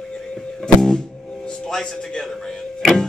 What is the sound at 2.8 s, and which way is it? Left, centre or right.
Music, centre.